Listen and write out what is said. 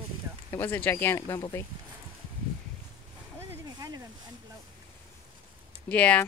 It was a gigantic bumblebee. Oh, there's a different kind of envelope. Yeah.